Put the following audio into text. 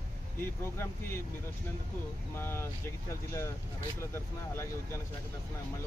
ఈ ప్రోగ్రామ్కి మీరు వచ్చినందుకు మా జగిత్యాల జిల్లా రైతుల తరఫున అలాగే ఉద్యాన శాఖ తరఫున మళ్ళీ.